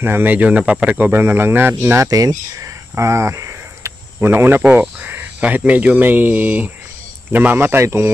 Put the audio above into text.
Na medyo napaparecover na lang natin. Unang-una po, kahit medyo may namamatay.